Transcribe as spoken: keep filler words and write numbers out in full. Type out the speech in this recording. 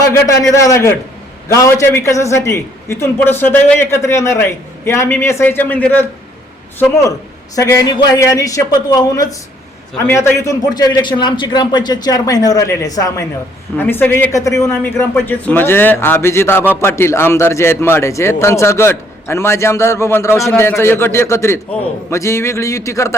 गट आणि दादा गट गावाच्या विकासासाठी इथून पुढे सदैव एकत्र येणार आहे. हे आम्ही मेसाईच्या मंदिरात समोर सगळ्यांनी ग्वाही आणि शपथ वाहूनच आम्ही आता इथून पुढच्या इलेक्शनला, आमची ग्रामपंचायत चार महिन्यावर आलेली आहे, सहा महिन्यावर, आम्ही सगळे एकत्र येऊन आम्ही ग्रामपंचायत सुद्धा- म्हणजे अभिजित आबा पाटील आमदार जे आहेत माढ्याचे, त्यांचा गट आणि माजी आमदार बबनराव शिंदे यांचा एक गट एकत्रित, हो. म्हणजे ही वेगळी युती करता.